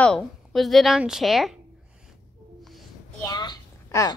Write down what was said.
Oh, was it on chair? Yeah. Oh.